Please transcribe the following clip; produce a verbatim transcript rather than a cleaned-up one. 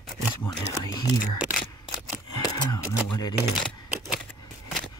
This one out here, I don't know what it is.